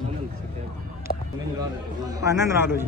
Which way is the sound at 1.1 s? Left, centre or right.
Left.